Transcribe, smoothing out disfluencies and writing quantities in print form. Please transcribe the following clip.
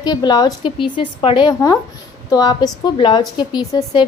के ब्लाउज के पीसेस पड़े हों तो आप इसको ब्लाउज के पीसेस से।